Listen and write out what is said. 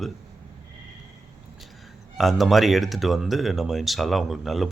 அந்த மாதிரி எடுத்துகிட்டு வந்து நம்ம இன்ஷா அல்லாஹ் உங்களுக்கு நல்ல.